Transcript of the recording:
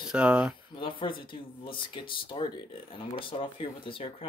Without further ado, let's get started. And I'm going to start off here with this aircraft.